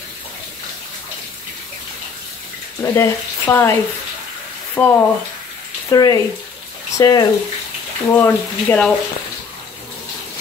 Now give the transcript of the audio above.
Ready? 5, 4, 3, 2, 1, get out.